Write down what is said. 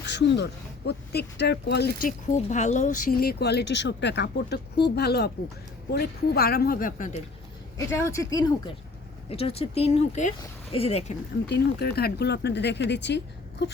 সুন্দর, প্রত্যেকটার কোয়ালিটি খুব ভালো, শিলি কোয়ালিটি সবটা, কাপড়টা খুব ভালো আপু, পরে খুব আরাম হবে আপনাদের। এটা হচ্ছে তিন হুকের, এটা হচ্ছে তিন হুকের। এই যে দেখেন, আমি তিন হুকের ঘাটগুলো আপনাদের দেখে দিচ্ছি, খুব।